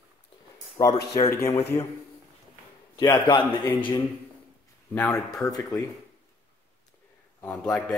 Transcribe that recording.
Robert Sterrett again with you. Yeah, I've gotten the engine mounted perfectly on Black